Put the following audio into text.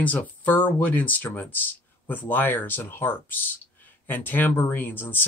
Of fir wood instruments with lyres and harps and tambourines and